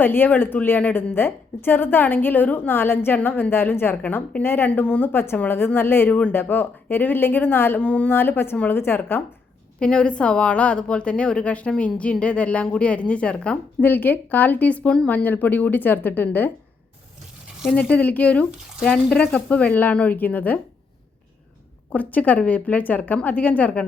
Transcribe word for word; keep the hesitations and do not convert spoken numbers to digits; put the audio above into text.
വലിയ വെളുത്തുള്ളിയാണ് ഇടുന്നത്. ചെറുതാണെങ്കിൽ ഒരു നാലഞ്ചെണ്ണം എന്തായാലും ചേർക്കണം. പിന്നെ രണ്ട് മൂന്ന് പച്ചമുളക്, നല്ല എരിവുണ്ട്, അപ്പോൾ എരിവില്ലെങ്കിൽ ഒരു നാല് മൂന്ന് നാല് പച്ചമുളക് ചേർക്കാം. പിന്നെ ഒരു സവാള, അതുപോലെ തന്നെ ഒരു കഷ്ണം ഇഞ്ചി ഉണ്ട്. ഇതെല്ലാം കൂടി അരിഞ്ഞ് ചേർക്കാം. ഇതിലേക്ക് കാൽ ടീസ്പൂൺ മഞ്ഞൾപ്പൊടി കൂടി ചേർത്തിട്ടുണ്ട്. എന്നിട്ട് ഇതിലേക്ക് ഒരു രണ്ടര കപ്പ് വെള്ളമാണ് ഒഴിക്കുന്നത്. കുറച്ച് കറിവേപ്പില ചേർക്കാം, അധികം ചേർക്കണ്ട.